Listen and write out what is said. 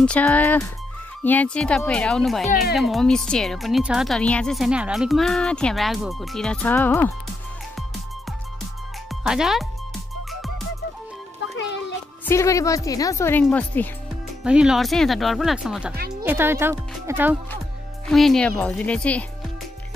छ। यहाँ चाहिँ तपाईँहरू आउनुभयो भने एकदम होमस्टेहरू पनि छ, तर यहाँ चाहिँ छैन, हाम्रो अलिक माथि हाम्रो आगोहरूकोतिर छ हो। हजुर, सिलगढी बस्ती होइन, सोरेङ बस्ती। बहिनी लड्छ यहाँ त, डर पो लाग्छ म त। यता यता यता। यहाँनिर भाउजूले चाहिँ।